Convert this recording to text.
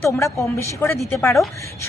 তোমরা কম বেশি করে দিতে পারো।